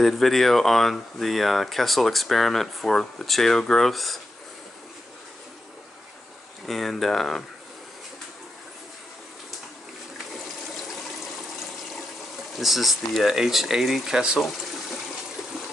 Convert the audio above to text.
Did video on the Kessil experiment for the Chaeto growth, and this is the H80 Kessil.